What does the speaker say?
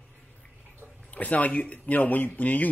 It's not like you know, when you